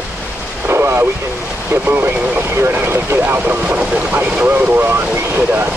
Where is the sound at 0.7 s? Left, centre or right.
Right.